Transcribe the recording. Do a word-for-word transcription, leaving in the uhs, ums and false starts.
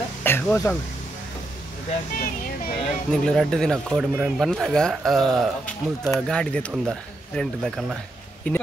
ಓ song ನಿಗ್ಲು ರಡ್ಡು ದಿನ ಕೋಡಿ ಮುರ ಬಂದಾಗ ಮುಲ್ತ ಗಾಡಿ ತೊಂದ ರೆಂಟ್ ಬೇಕಲ್ಲ.